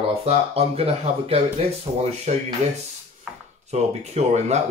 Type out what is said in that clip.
Off that, I'm going to have a go at this. I want to show you this, so I'll be curing that.